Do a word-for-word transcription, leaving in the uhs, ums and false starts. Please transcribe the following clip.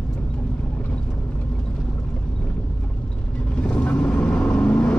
(no speech)